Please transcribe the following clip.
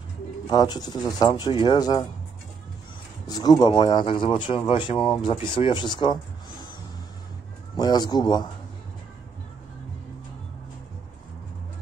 Patrzę, co to za samczyk, Jezu. Zguba moja, tak zobaczyłem właśnie, bo mam, zapisuję wszystko. Moja zguba.